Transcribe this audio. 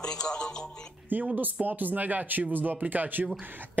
E um dos pontos negativos do aplicativo